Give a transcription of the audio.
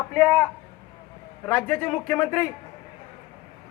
आपल्या राज्याचे मुख्यमंत्री.